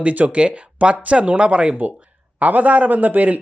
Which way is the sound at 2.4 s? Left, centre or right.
Right.